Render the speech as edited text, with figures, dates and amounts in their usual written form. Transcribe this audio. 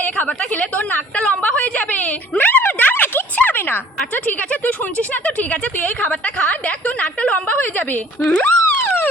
এই খাবারটা খেলে তোর নাকটা লম্বা হয়ে যাবে। না না মা, দাও না, কিচ্ছু হবে না। আচ্ছা ঠিক আছে, তুই শুনছিস না তো ঠিক আছে, তুই এই খাবারটা খা, দেখ তোর নাকটা লম্বা হয়ে যাবে।